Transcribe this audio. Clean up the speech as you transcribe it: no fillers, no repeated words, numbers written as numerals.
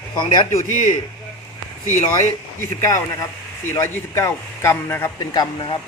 ของแดดอยู่ที่ 429 นะครับ 429 กรัมนะครับ เป็นกรัมนะครับ